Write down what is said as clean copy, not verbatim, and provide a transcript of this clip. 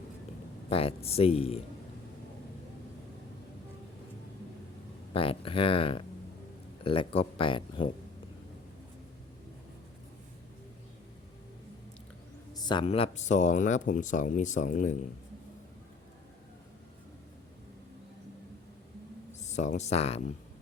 84 85 และก็ 86 สำหรับ 2 นะครับผม 2 มี 21 23